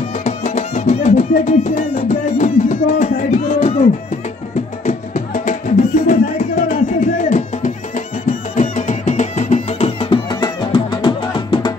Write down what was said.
ये बच्चे की लग जाएगी किसी को, साइड करो उनको, बच्चों को साइड करो रास्ते से।